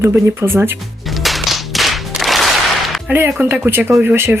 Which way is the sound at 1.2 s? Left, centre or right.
Centre.